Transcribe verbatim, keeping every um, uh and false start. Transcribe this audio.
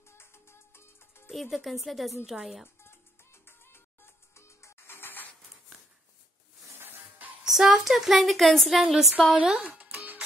if the concealer doesn't dry up. So after applying the concealer and loose powder,